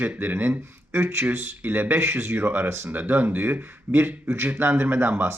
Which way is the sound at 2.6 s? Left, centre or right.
Right.